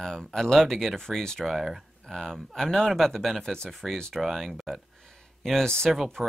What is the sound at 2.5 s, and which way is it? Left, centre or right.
Speech, centre.